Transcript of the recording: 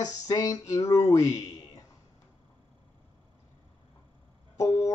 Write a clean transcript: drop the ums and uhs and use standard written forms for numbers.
St. Louis. 4.